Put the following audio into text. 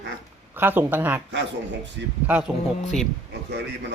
ฮะ ค่าส่งต่างหาก ค่าส่ง 60 ค่าส่ง 60 เอาเคอรี่มัน